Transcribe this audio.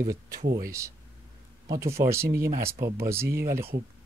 With toys. ما تو فارسی می‌گیم اسباب بازی، ولی خب.